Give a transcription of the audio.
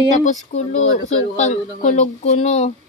Tapos kulo, so, kulog kuno.